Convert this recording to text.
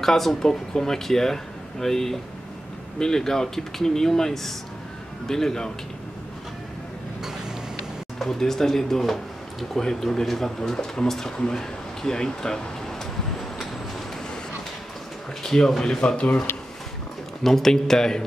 Casa um pouco como é que é, aí bem legal aqui, pequenininho, mas bem legal aqui. Vou desde ali do corredor do elevador pra mostrar como é que é a entrada aqui. Aqui, ó, o elevador não tem térreo.